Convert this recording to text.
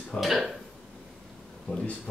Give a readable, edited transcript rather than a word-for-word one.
Part, for this.